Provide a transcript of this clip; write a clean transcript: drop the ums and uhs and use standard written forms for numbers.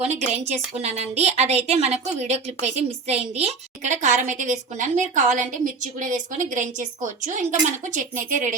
Grind చేసుకున్నానండి. అదైతే మనకు వీడియో క్లిప్ అయితే మిస్ అయింది. ఇక్కడ కారం అయితే వేసుకున్నాను. మీరు కావాలంటే మిర్చి కూడా వేసుకొని గ్రైండ్ చేసుకోవచ్చు. ఇంకా మనకు చట్నీ అయితే రెడీ.